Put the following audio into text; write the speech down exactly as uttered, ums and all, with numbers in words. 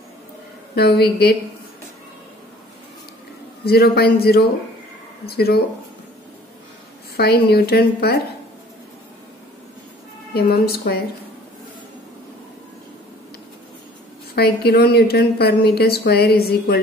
Now we get zero point zero zero five Newton per mm square. five kilonewton per meter square is equal.